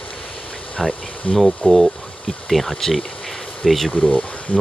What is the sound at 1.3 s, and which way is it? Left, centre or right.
Speech, left.